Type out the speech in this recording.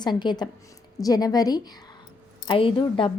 సంకేతం. జనవరి 5.